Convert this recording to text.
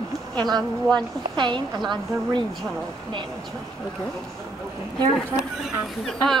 And I'm one the same, and I'm the regional manager. Okay.